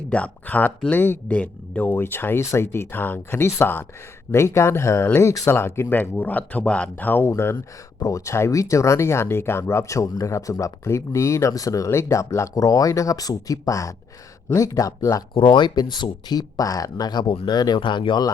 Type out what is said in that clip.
ดับคัดเลขเด่น โดยใช้สถิติทางคณิตศาสตร์ ในการหาเลขสลากกินแบ่งรัฐบาลเท่านั้น โปรดใช้วิจารณญาณในการรับชมนะครับสำหรับคลิปนี้นำเสนอเลขดับหลักร้อยนะครับ สูตรที่ 8 เลขดับหลักร้อยเป็นสูตรที่ 8 นะครับผมนะแนวทางย้อนหลัง